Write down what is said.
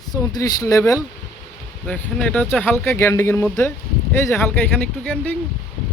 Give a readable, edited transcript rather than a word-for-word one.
34 level. দেখেন এটা হচ্ছে হালকা গ্যান্ডিংয়ের মধ্যে, এই যে হালকা এখানে একটু গ্যান্ডিং।